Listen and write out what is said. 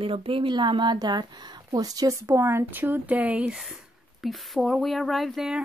Little baby llama that was just born 2 days before we arrived there.